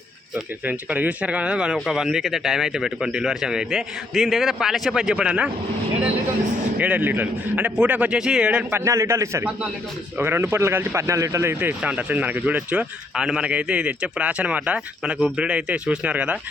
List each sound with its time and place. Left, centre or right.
0.6 s speech: right
6.7 s speech: right
8.2 s speech: centre
8.7 s a man's voice: right
10.2 s a man's voice: right
11.8 s speech: right